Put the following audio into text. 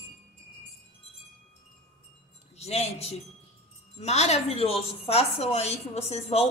Gente, maravilhoso. Façam aí que vocês vão